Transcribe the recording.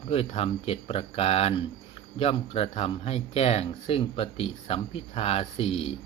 ด้วยธรรมเจ็ดประการ ย่อมกระทำให้แจ้งซึ่งปฏิสัมภิทาสี่